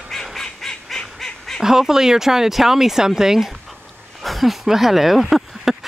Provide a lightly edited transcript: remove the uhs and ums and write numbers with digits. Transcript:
Hopefully you're trying to tell me something. Well, hello.